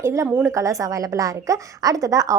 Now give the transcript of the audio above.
இதில் மூணு கலர்ஸ் அவைலபிளாக இருக்குது. அடுத்ததாக.